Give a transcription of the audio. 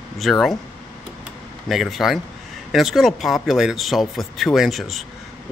0, negative sign, and it's going to populate itself with 2 inches.